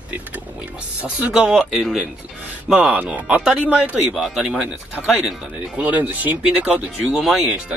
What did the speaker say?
ていると思います。さすがは L レンズ。まあ、当たり前といえば当たり前なんですけど、高いレンズだね。このレンズ新品で買うと15万円した。